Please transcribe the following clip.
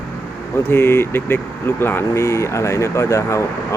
บางทีเด็กๆ ลูกหลานมีอะไรเนี่ยก็จะเอา